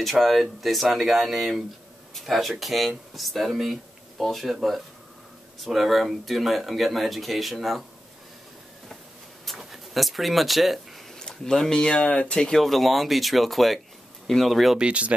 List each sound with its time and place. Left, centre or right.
0.0 s speech: centre
9.5 s speech: centre
11.1 s speech: centre
14.8 s speech: right